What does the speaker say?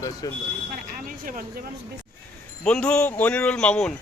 সুন্দর। মানে আমি সে মানুষ, যে মানুষ। বন্ধু মনিরুল মামুন।